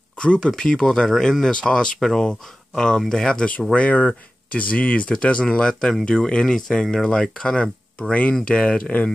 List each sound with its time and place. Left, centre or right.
0.2 s speech: left
2.0 s speech: centre
3.7 s speech: left
8.1 s speech: left